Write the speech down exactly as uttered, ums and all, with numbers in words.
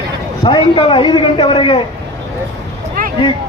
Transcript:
ಸಾಯಂಕಾಲ ಐದು ಗಂಟೆವರೆಗೆ ಈ.